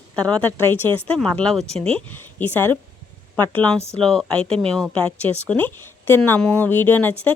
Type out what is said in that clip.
తర్వాత ట్రై చేస్తే మరలా వచ్చింది. ఈసారి పట్లాంస్లో అయితే మేము ప్యాక్ చేసుకుని తిన్నాము. వీడియో నచ్చితే.